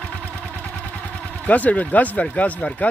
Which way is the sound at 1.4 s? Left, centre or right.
Left.